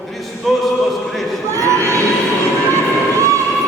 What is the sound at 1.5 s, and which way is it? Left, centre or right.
Crowd, right.